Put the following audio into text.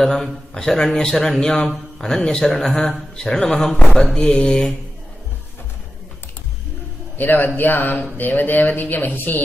अशरण्यशरण्याम् अनन्यशरणः शरणमहं प्रपद्ये. निरवद्यां देवदेवदिव्यमहिषीं.